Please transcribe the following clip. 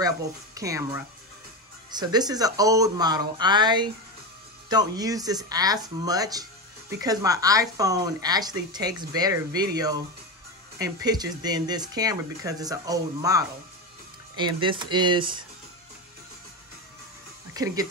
Rebel camera. So this is an old model. I don't use this as much because my iPhone actually takes better video and pictures than this camera because it's an old model. And this is, I couldn't get